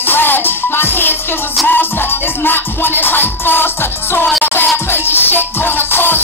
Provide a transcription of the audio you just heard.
Laugh. My hand skills is monster. It's not wanted like Foster. So all that bad crazy shit gonna cost.